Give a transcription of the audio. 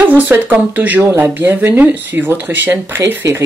Je vous souhaite comme toujours la bienvenue sur votre chaîne préférée.